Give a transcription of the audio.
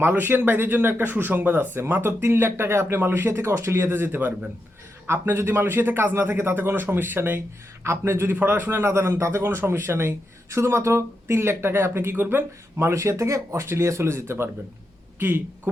Malaysian ভাইদের জন্য একটা সুসংবাদ আছে। মাত্র 3 লাখ টাকায় আপনি মালয়েশিয়া থেকে অস্ট্রেলিয়াতে যেতে পারবেন। আপনি যদি মালয়েশিয়াতে কাজ না থাকে তাতে কোনো সমস্যা নেই, আপনি যদি পড়াশোনা না জানেন তাতে কোনো সমস্যা নেই। শুধুমাত্র 3 লাখ টাকায় আপনি কি করবেন, মালয়েশিয়া থেকে অস্ট্রেলিয়া চলে যেতে পারবেন। কি খুব।